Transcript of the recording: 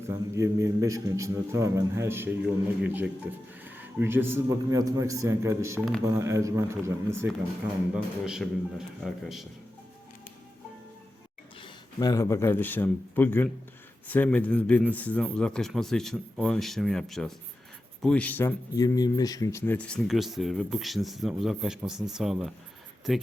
20-25 gün içinde tamamen her şey yoluna girecektir. Ücretsiz bakım yapmak isteyen kardeşlerim bana Ercüment Hocam Instagram kanalından ulaşabilirler arkadaşlar. Merhaba kardeşlerim. Bugün sevmediğiniz birinin sizden uzaklaşması için olan işlemi yapacağız. Bu işlem 20-25 gün içinde etkisini gösterir ve bu kişinin sizden uzaklaşmasını sağlar. Tek